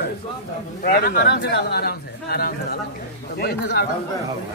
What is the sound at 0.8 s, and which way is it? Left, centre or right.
Speech, left.